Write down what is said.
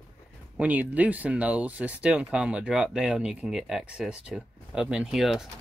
When you loosen those, the steering column will drop down. You can get access to up in here.